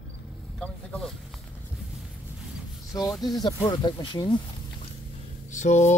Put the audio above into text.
Come and take a look. So this is a prototype machine. So